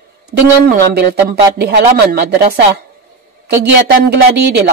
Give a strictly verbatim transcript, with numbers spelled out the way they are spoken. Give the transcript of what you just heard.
dengan mengambil tempat di halaman madrasah. Kegiatan gladi dilakukan.